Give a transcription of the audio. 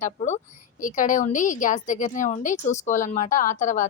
అప్పుడు ఇక్కడే ఉండి గ్యాస్ దగ్గరనే ఉండి చూసుకోవాలన్నమాట. ఆ తర్వాత.